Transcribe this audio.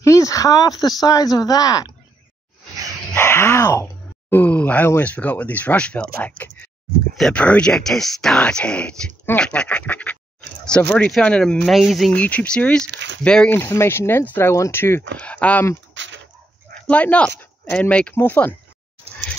He's half the size of that. How? Ooh, I almost forgot what this rush felt like. The project has started. So I've already found an amazing YouTube series, very information dense, that I want to lighten up and make more fun.